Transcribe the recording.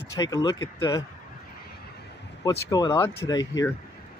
Take a look at what's going on today here.